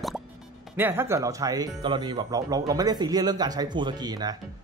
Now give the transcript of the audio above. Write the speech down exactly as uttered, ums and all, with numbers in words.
เนี่ยถ้าเกิดเราใช้กรณีแบบเราเราเราไม่ได้ซีเรียสเรื่องการใช้ full screen นะ